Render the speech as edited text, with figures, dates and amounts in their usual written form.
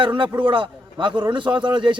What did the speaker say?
ఉన్నప్పుడు కూడా మాకు 2 సంవత్సరాలు చేసి.